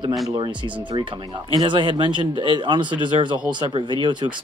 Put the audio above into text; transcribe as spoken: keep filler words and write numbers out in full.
The Mandalorian Season three coming up. And as I had mentioned, it honestly deserves a whole separate video to explain